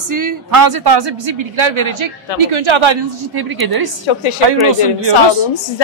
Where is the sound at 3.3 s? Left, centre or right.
Right.